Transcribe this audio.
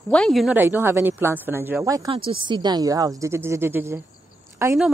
When you know that you don't have any plans for Nigeria, why can't you sit down in your house? And you know,